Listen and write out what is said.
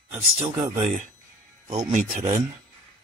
I've still got the voltmeter in.